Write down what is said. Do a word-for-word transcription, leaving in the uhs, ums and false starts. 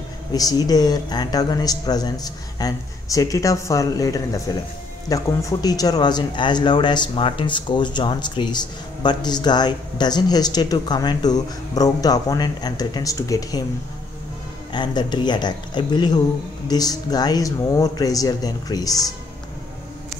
We see their antagonist presence and set it up for later in the film. The Kung Fu teacher wasn't as loud as Martin Scorsese's John Kreese, but this guy doesn't hesitate to come and to broke the opponent and threatens to get him and the tree attacked. I believe this guy is more crazier than Kreese.